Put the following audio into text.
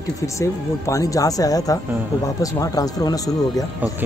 कि फिर से वो पानी जहाँ से आया था वो वापस वहाँ ट्रांसफ़र होना शुरू हो गया।